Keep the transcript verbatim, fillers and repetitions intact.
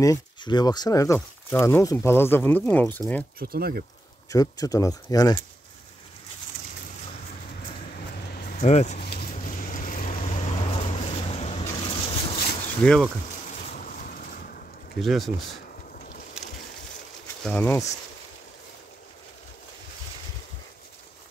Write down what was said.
Ne? Şuraya baksana Erdal. Daha ne olsun, palazda fındık mı var bu sene ya? Çotanak hep. Çöp çotanak yani. Evet. Şuraya bakın. Görüyorsunuz. Daha ne olsun.